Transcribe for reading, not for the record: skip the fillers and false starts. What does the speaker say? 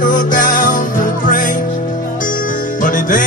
Go down the drain, but it